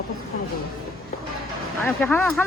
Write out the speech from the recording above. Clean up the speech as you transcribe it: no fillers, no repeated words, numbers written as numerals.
버터스콘을 골랐어. 아니, 그냥 하나.